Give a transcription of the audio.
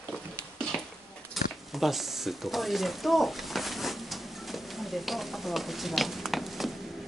バスとか。トイレと、あとはこちら。